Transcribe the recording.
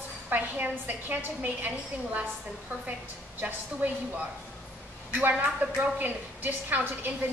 By hands that can't have made anything less than perfect, just the way you are. You are not the broken, discounted.